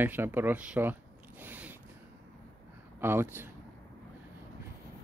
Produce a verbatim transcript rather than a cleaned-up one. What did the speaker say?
Yhdeksän prossaa. Out.